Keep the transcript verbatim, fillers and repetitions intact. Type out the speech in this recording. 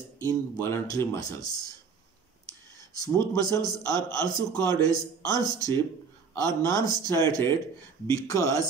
Involuntary muscles. Smooth muscles are also called as unstriped or non-striated because